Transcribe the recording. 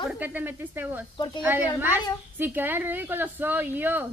¿Por qué te metiste vos? Porque yo quiero al Mario. Si queda en ridículo soy yo.